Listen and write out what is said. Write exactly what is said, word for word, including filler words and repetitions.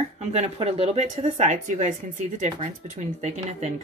I'm gonna put a little bit to the side so you guys can see the difference between the thick and the thin.